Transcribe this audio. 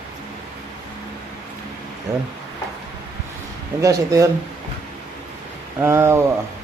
Yun. Yun guys, ito yun.